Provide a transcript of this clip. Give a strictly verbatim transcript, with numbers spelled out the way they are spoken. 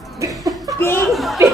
Being